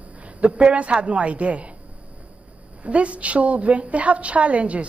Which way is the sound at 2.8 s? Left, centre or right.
Right.